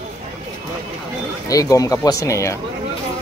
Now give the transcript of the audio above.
এই গৰম কাপোৰ আছে নে ইয়াৰ?